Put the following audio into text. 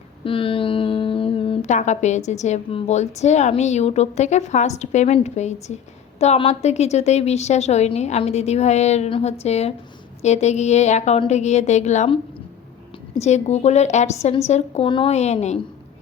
টাকা পেয়েছে, যে বলছে আমি ইউটিউব থেকে ফার্স্ট পেমেন্ট পেয়েছি। তো আমার তো কিছুতেই বিশ্বাস হয়নি। আমি দিদিভাইয়ের হচ্ছে এতে গিয়ে অ্যাকাউন্টে গিয়ে দেখলাম যে গুগলের অ্যাডসেন্সের কোনো এ নেই।